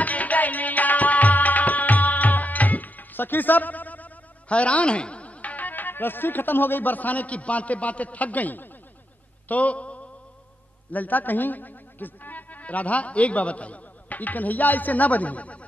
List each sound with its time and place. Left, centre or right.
0.0 s music: left
9.5 s a man's voice: left
10.9 s speech: left